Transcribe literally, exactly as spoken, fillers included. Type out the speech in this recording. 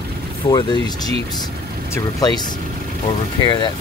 for these Jeeps to replace or repair that.